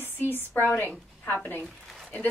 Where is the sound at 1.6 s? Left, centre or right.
Centre.